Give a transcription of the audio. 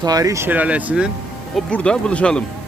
Tarihi şelalesinin o burada buluşalım.